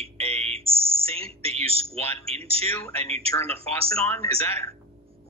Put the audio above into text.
A sink that you squat into and you turn the faucet on? Is that?